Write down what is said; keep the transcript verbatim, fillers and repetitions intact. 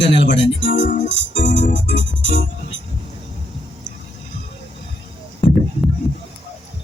నిలబడండి.